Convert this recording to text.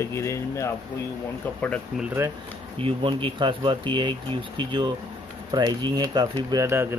की रेंज में आपको यूबॉन का प्रोडक्ट मिल रहा है। यूबॉन की खास बात यह है कि उसकी जो प्राइजिंग है काफ़ी ज़्यादा।